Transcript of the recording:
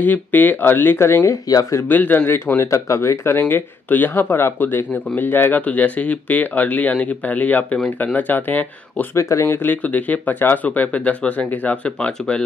ही पे अर्ली करेंगे या फिर बिल जनरेट होने तक का वेट करेंगे तो यहाँ पर आपको देखने को मिल जाएगा। तो जैसे ही पे अर्ली यानी कि पहले ही आप पेमेंट करना चाहते हैं उस पर करेंगे क्लिक, तो देखिए 50 रुपये पे 10% के हिसाब से 5 रुपये।